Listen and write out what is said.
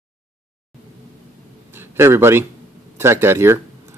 Hey everybody, TechDad here.